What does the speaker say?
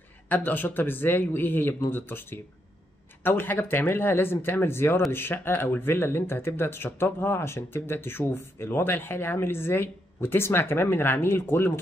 ابدا اشطب إزاي وإيه هي بنود التشطيب؟ أول حاجة بتعملها لازم تعمل زيارة للشقه أو الفيلا اللي انت هتبدا تشطبها عشان تبدا تشوف الوضع الحالي عامل إزاي، وتسمع كمان من العميل كل.